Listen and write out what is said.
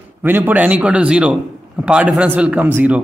When you put n equal to 0, the path difference will come 0.